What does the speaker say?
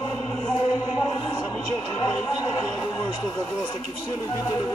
Замечательный поединок. Я думаю, что как раз таки все любители.